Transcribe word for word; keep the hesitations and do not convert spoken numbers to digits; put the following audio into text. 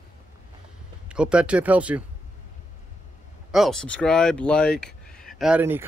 Hope that tip helps you. Oh, subscribe, like, add any